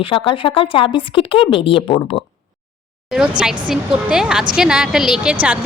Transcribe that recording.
সকাল সকাল চা বিস্কিট খেয়ে বেরিয়ে পড়বো। বেরোচ্ছি সাইট সিন করতে। আজকে না একটা লেকে 4